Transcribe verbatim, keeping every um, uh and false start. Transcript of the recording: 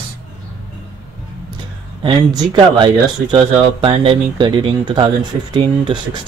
And Zika virus, which was a pandemic during two thousand fifteen to sixteen.